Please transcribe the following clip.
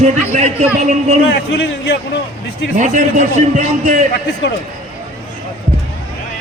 সঠিক দায়িত্ব পালন করুন। অ্যাকচুয়ালি কোনো ডিস্ট্রিক্ট মাঠের পশ্চিম প্রান্তে। প্র্যাকটিস করো।